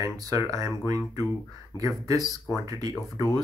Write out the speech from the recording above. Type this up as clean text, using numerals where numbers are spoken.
And sir, I am going to give this quantity of dose.